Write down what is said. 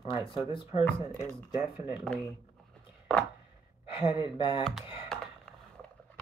Right, so this person is definitely headed back.